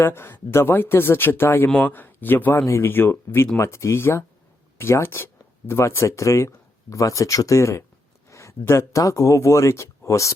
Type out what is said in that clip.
Давайте зачитаємо Євангелію від Матвія 5, 23, 24, де так говорить Господь.